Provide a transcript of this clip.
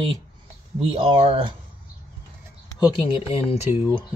We are hooking it into